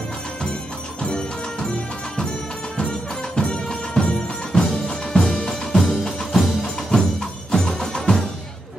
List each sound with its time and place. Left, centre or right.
1.0 s music: left
3.3 s music: left
6.0 s music: centre
6.6 s music: centre